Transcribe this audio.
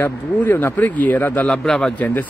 Auguri e una preghiera dalla brava gente.